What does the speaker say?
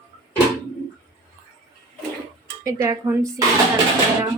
এটা এখন সিম।